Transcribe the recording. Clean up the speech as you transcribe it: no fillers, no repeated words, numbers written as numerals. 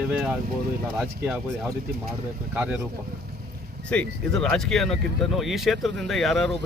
ಸೇವೆ ಆಗ್ಬೋದು, ಇಲ್ಲ ರಾಜಕೀಯ ಆಗ್ಬೋದು, ಯಾವ ರೀತಿ ಮಾಡಬೇಕು ಕಾರ್ಯರೂಪ? ಸಿ, ಇದು ರಾಜಕೀಯ ಅನ್ನೋಕ್ಕಿಂತನೂ ಈ ಕ್ಷೇತ್ರದಿಂದ ಯಾರು.